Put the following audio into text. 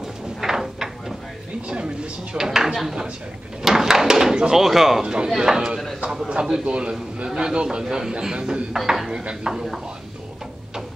哎，像你们的星球来跟打起来，感觉。我靠！差不多人，因为都人都一样，但是你们感觉用法很多。